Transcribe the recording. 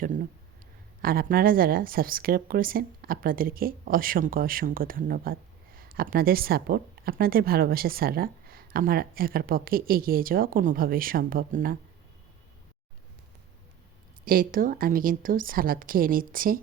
জন্য। আর আপনারা যারা সাবস্ক্রাইব করেছেন আপনাদেরকে অসংখ্য অসংখ্য ধন্যবাদ। আপনাদের সাপোর্ট, আপনাদের ভালোবাসা ছাড়া আমার একার পক্ষে এগিয়ে যাওয়া কোনোভাবেই সম্ভব না। এই তো আমি কিন্তু সালাদ খেয়ে নিচ্ছি।